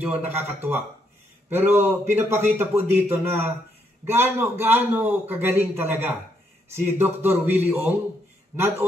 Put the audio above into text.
Nakakatuwa. Pero pinapakita po dito na gaano kagaling talaga si Dr. Willie Ong, not